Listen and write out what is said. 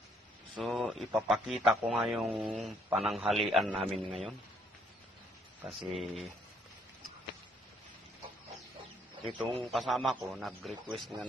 So, ipapakita ko nga yung pananghalian namin ngayon. Kasi itong kasama ko, nag-request nga.